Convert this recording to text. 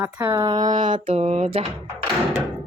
Tha to ja.